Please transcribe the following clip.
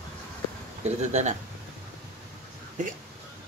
Ganito na.